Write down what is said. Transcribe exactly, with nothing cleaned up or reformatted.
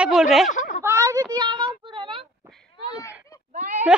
बोल रहे? बाय दीदी, आना ऊपर है ना। बाय।